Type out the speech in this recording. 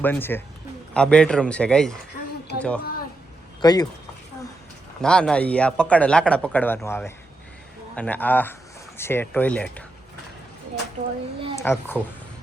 બનશે. આ બેડરૂમ છે ગાઈઝ. જો, કયું? ના ના, એ આ લાકડા પકડવાનું આવે. અને આ છે ટોયલેટ આખું.